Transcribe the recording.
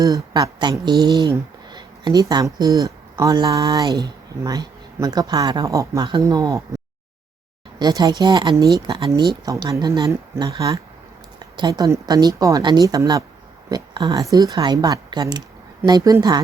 ปรับแต่งเอง อันที่ 3 คือออนไลน์เห็นไหมมันก็พาเราออกมาข้างนอก จะใช้แค่อันนี้กับอันนี้สองอันเท่านั้นนะคะ ใช้ตอนนี้ก่อนอันนี้สำหรับ ซื้อขายบัตรกัน ในพื้นฐาน